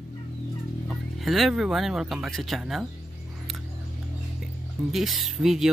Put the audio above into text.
Okay. Hello everyone and welcome back sa channel. In this video,